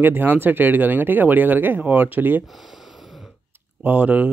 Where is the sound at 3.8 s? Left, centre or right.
Right.